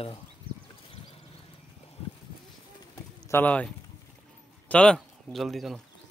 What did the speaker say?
चला भाई, चला जल्दी चलो।